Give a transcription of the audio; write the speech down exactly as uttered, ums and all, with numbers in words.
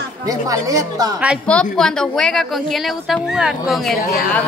Es maleta. Al Pop cuando juega, ¿con quién le gusta jugar? Con el diablo.